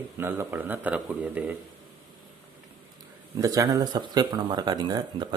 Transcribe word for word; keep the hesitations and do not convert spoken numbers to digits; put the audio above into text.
நல்ல பலனை தரக்கூடியது. இந்த சேனலை சப்ஸ்கிரைப் பண்ண மறக்காதீங்க. இந்த.